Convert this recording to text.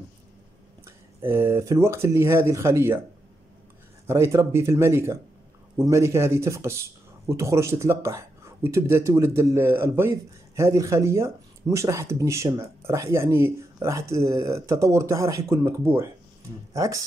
في الوقت اللي هذه الخلية راهي تربي في الملكة، والملكة هذه تفقس وتخرج تتلقح وتبدا تولد البيض، هذه الخلية مش راح تبني الشمع، راح التطور تاعها راح يكون مكبوح، عكس.